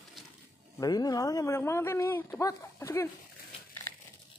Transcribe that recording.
Lah ini lalanya banyak banget ini. Cepat masukin.